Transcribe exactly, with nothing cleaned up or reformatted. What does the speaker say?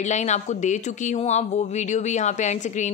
Guideline आपको दे चुकी हूँ, आप वो वीडियो भी यहाँ पे एंड स्क्रीन।